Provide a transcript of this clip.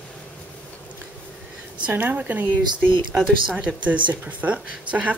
So now we're going to use the other side of the zipper foot. So I have